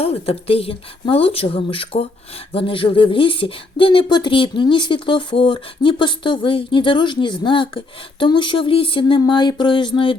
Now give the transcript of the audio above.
Топтигін, молодшого Мишко. Вони жили в лісі, де не потрібні ні світлофор, ні постовий, ні дорожні знаки, тому що в лісі немає проїзної.